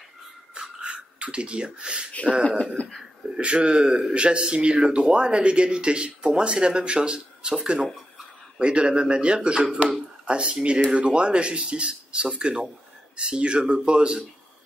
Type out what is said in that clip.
Tout est dit. Hein. J'assimile le droit à la légalité. Pour moi, c'est la même chose, sauf que non. Vous voyez, de la même manière que je peux assimiler le droit à la justice, sauf que non. Si je me pose